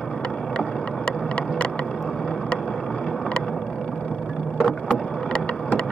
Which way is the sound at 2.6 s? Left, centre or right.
Centre.